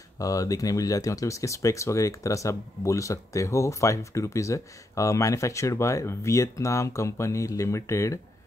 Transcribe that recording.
देखने मिल जाती है। मतलब इसके स्पेक्स वगैरह एक तरह से आप बोल सकते हो। 550 रुपीज़ है। Manufactured by Vietnam company limited.